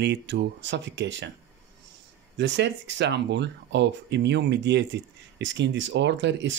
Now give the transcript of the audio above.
Lead to suffocation. The third example of immune-mediated skin disorder is